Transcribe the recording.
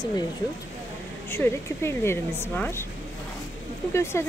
Mevcut. Şöyle küpelilerimiz var. Bu gösterdiğim